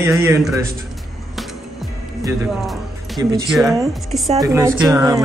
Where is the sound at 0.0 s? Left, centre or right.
Centre.